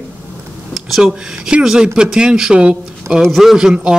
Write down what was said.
So here's a potential version